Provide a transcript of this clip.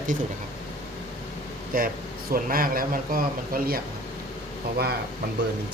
ที่สุดนะครับ แต่ส่วนมากแล้วมันก็เรียบครับ เพราะว่ามัน burn.